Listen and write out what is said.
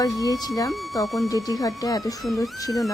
গিয়েছিলাম তখন জেটিঘাটটা এত সুন্দর ছিল না।